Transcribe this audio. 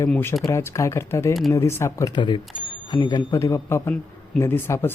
मूषकराज काय करतात ते नदी साफ करतात आहेत आणि गणपती बाप्पा पण नदी साफच.